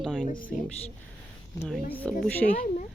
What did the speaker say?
Bu da aynısıymış. Bu da aynısı. Bu şey.